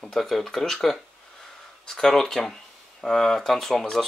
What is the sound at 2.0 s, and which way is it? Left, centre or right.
Speech, centre.